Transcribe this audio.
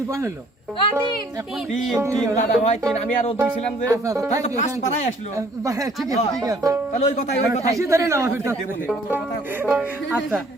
Point হলো? তিন। তিন, তিন দাদা ভাই, তিন। আমি আরো দুই ছিলাম যে। আচ্ছা, thank you, thank you. first বানাই আসলো। ভাই, ঠিক আছে, ঠিক আছে। তাহলে ওই কথাই, ওই কথাই। ফাঁসি ধরে নাও। দেবো নে, অত কথা। আচ্ছা।